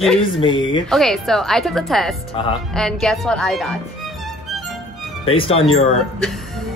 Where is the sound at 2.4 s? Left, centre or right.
Centre.